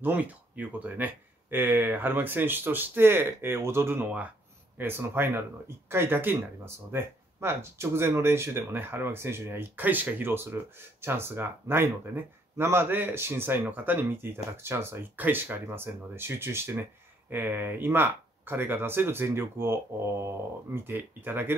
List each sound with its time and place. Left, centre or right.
0.0 s speech: right